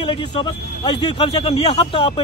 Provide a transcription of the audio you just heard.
LG صٲبَس، اَسہِ دِیِو کم سے کم یہِ ہفتہٕ اَپٲرۍ۔